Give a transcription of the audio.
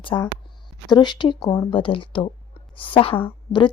दृष्टिकोन बदलतो. 6.